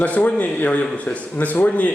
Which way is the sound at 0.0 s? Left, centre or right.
Left.